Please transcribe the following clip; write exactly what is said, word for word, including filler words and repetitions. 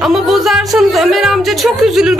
Ama bozarsanız Ömer amca çok üzülür.